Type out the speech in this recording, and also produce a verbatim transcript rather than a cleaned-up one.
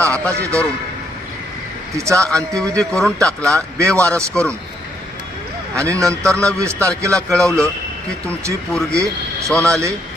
हाताशी धरून तिचा अंत्यविधी करून टाकला, बेवारस करून. आणि नंतरनं वीस तारखेला कळवलं की तुमची पोरगी सोनाली.